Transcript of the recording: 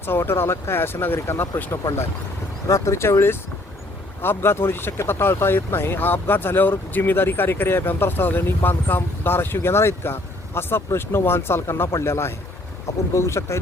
चव्हाट्यावर आला काय अशा नागरिकांना प्रश्न पडला आहे. रात्रीच्या वेळेस अपघात होण्याची शक्यता टाळता येत नाही. हा अपघात झाल्यावर जिम्मेदारी कार्यकारी अभियंता सार्वजनिक बांधकाम धाराशिव घेणार आहेत का, असा प्रश्न वाहन चालकांना पडलेला आहे. आपण बघू शकता.